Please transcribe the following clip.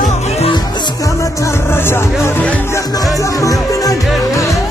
እስከ መጨረሻ። የእናት የአባት ነኝ።